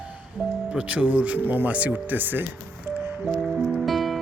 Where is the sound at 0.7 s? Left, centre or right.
Right.